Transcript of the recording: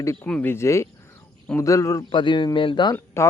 அடிக்கும் விஜய் முதல்வர் பதவி மேல்தான்.